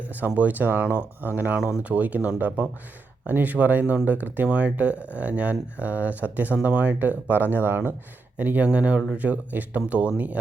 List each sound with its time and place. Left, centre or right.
0.3 s speech: right